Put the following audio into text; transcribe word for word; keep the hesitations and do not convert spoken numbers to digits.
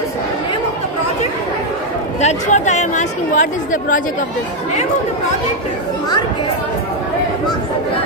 Name of the project? That's what I am asking. What is the project of this? Name of the project is Market.